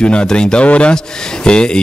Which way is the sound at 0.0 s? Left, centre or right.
Left.